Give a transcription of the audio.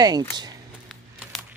Gente,